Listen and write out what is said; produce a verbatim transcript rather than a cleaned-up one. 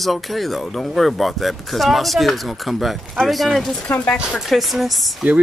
It's okay though. Don't worry about that because my So are we gonna, skill's gonna come back here soon. are we gonna just come back for Christmas? Yeah, we.